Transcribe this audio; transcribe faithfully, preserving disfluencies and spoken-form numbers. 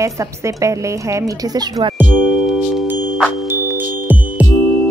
सबसे पहले है मीठे से शुरुआत।